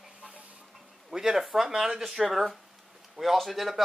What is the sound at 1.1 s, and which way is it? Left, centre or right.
Speech, centre.